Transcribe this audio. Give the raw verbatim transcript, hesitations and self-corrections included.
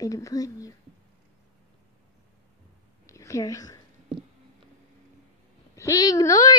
I don't blame you. Who cares? He ignored.